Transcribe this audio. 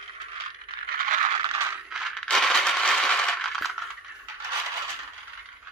(no speech)